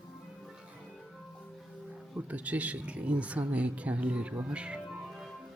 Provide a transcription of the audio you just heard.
Burada çeşitli insan heykelleri var.